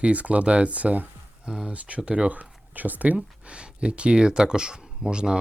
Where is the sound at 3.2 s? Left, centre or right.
Right.